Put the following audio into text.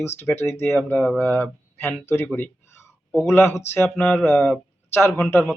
Used battery দিয়ে আমরা fan তৈরি করি। ওগুলা হচ্ছে আপনার 4 ঘন্টার মতো।